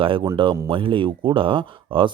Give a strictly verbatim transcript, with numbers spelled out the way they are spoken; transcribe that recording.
ಗಾಯಗೊಂಡ ಮಹಿಳೆಯು ಕೂಡ.